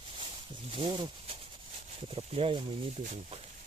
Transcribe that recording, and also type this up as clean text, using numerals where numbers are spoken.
Збору потрапляє мені до рук.